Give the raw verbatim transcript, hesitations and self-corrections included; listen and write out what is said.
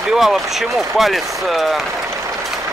Отбивало почему? Палец э,